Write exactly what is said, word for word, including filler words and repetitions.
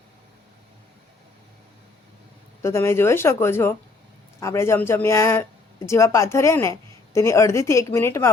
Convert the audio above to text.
તો તમે જોઈ શકો છો, આપણે ચમચમિયા જેવા પાથર્યા ને તેની અડધીથી એક મિનિટમાં.